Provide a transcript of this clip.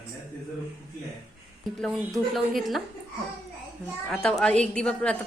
ते जर फुटल्या. धूप लावून घेतला. आता एक दिवा आता.